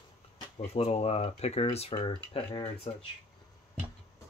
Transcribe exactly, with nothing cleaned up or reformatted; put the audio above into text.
With little uh, pickers for pet hair and such.